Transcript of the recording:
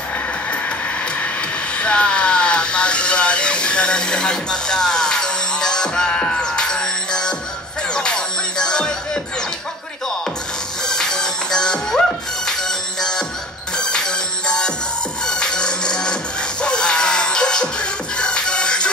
さあ、まずは礼儀正しく始まった。先行プリンスプロ AK ベビーコンクリート。